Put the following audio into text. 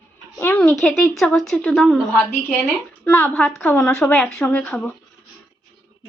এমনি খেতে ইচ্ছা করছে, একটু দাও না। ভাত দিয়ে খেয়ে নে। না, ভাত খাবো না, সবাই একসঙ্গে খাবো।